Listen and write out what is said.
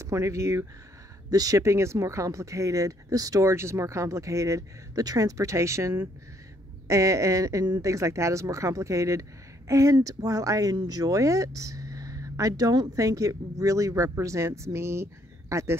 Point of view. The shipping is more complicated, the storage is more complicated, the transportation and things like that is more complicated. And while I enjoy it, I don't think it really represents me at this